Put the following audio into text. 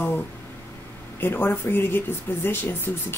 In order for you to get this position, Sue.